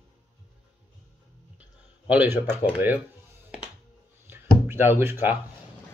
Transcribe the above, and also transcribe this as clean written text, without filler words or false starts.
Olej rzepakowy. Przydała łyżka.